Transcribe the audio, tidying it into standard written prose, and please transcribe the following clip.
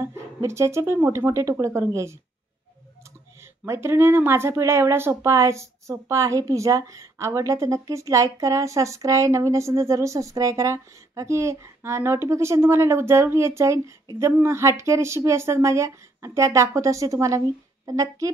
मिरच्याचे पण मोठे मोठे तुकडे करून घ्यायचे. मैत्रिणींनो, माझा पिढा एवढा सोपा आहे पिझ्झा. आवडला तर नक्कीच लाईक करा, सबस्क्राईब नवीन असेल तर जरूर सबस्क्राईब करा, का की नोटिफिकेशन तुम्हाला जरूर येत जाईल. एकदम हटके रेसिपी असतात माझ्या आणि त्या दाखवत असते तुम्हाला मी, तर नक्की.